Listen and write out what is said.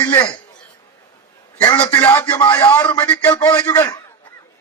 ഇല്ലേ? കേരളത്തിൽ ആദ്യമായി 6 മെഡിക്കൽ കോളേജുകൾ.